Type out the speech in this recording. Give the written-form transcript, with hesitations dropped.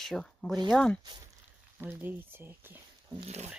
Що бур'ян. Ось дивіться, які помідори.